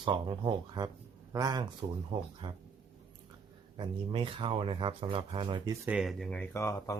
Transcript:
26ครับ ล่าง 06 ครับ อันนี้ไม่เข้านะครับสำหรับฮานอยพิเศษยังไงก็ต้อง